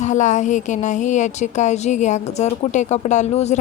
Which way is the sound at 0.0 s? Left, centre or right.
Left.